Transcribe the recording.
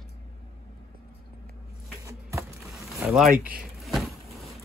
I like.